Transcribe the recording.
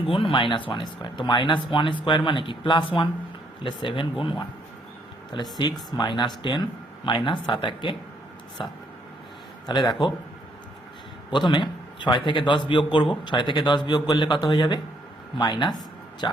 গুণ minus one square. তো minus one square মানে কি? Plus one. তাহলে সেভেন গুণ ওয়ান, তাহলে 6 মাইনাস 10 মাইনাস সাত একে সাত। তাহলে দেখো, প্রথমে 6 থেকে 10 বিয়োগ করবো। 6 থেকে 10 বিয়োগ করলে কত হয়ে যাবে? মাইনাস 4।